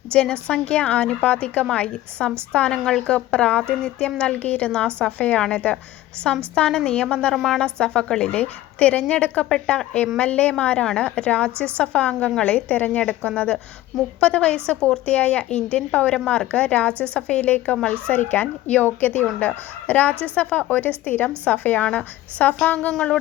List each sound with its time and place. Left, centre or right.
0.1 s a woman's voice: centre
6.5 s a woman's voice: centre
7.3 s speech: centre
7.6 s speech: centre
8.3 s a woman's voice: left
15.0 s a woman's voice: left
22.9 s speech: centre